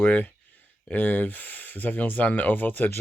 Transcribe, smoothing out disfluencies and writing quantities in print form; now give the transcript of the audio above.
Zawiązane owoce.